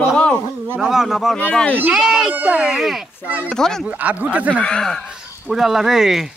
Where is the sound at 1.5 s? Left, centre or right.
Centre.